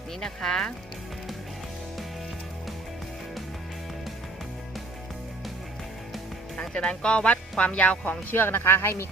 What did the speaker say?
นี้นะคะ หลังจากนั้นก็วัดความยาวของเชือกนะคะ ให้มี